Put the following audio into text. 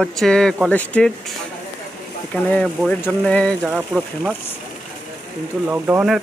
হচ্ছে college street, এখানে বইয়ের জন্যে জায়গা পুরো ফেমাস, কিন্তু লকডাউনের।